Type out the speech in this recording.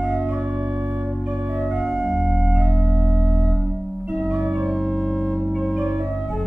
(no speech)